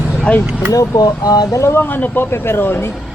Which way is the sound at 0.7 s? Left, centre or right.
Left.